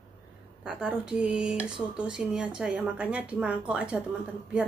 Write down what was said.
Tak taruh di soto sini aja ya, makanya di mangkok aja teman-teman, biar